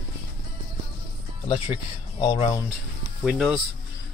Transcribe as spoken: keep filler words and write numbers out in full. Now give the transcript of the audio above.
Electric all-round windows.